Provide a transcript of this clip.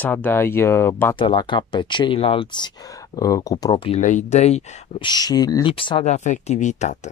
De a-i bate la cap pe ceilalți cu propriile idei și lipsa de afectivitate.